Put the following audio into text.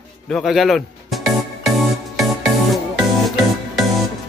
Duha ka galon.